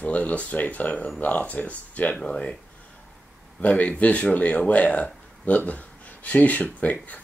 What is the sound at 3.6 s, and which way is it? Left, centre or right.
Speech, left.